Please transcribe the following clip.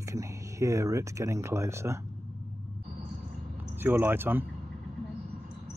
You can hear it getting closer. Is your light on? No.